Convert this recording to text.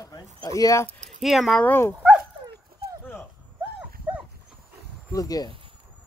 Yeah, he in my room. Look at him.